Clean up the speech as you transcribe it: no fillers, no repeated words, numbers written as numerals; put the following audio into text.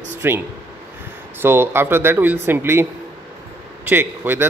string. So after that we'll simply check whether